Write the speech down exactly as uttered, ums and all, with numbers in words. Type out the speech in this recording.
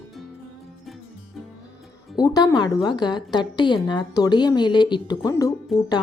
ಊಟ ಮಾಡುವಾಗ ತಟ್ಟೆಯನ್ನು ತೊಡೆಯ ಮೇಲೆ ಇಟ್ಟುಕೊಂಡು ಊಟ.